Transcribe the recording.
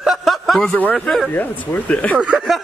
Was it worth it? Yeah, it's worth it.